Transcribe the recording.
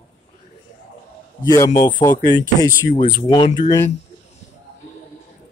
Yeah, motherfucker, in case you was wondering.